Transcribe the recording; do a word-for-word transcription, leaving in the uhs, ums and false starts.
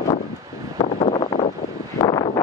(no speech)